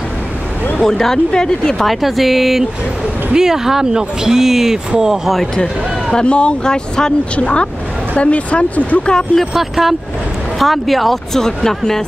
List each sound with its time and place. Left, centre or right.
0.8 s speech: centre
1.9 s speech: centre
6.1 s speech: left
7.3 s speech: left
9.1 s speech: centre
9.5 s speech: centre